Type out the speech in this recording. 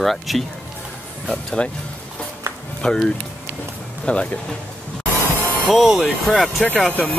Huarache up tonight. Bird. I like it. Holy crap, check out the